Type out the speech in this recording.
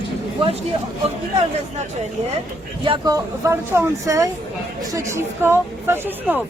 Właśnie oryginalne znaczenie jako walczącej przeciwko faszyzmowi.